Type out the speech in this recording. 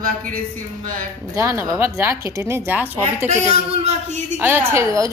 বাকি রে সিম্বা। যা না বাবা, যা কেটে নে, যা সবই তো কেটে নে। আচ্ছা ছেড়ে দে।